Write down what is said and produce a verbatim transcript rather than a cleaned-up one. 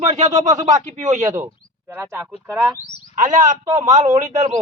મળશે તો પછી બાકી પીવો છે તો. પેલા ચાકુ જ ખરા. અલ્યા, આ તો માલ ઓરિજિનલ.